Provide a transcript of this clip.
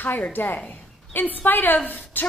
Entire day. In spite of